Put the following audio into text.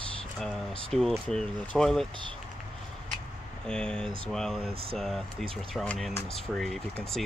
Stool for the toilet, as well as these were thrown in as free. If you can see